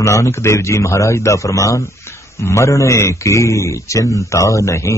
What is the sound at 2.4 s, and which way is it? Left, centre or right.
A man's voice, left.